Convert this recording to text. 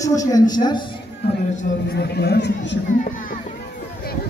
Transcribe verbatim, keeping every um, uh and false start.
Hoş gelmişler. Kameracılarımız bakmaya çok teşekkür ederim.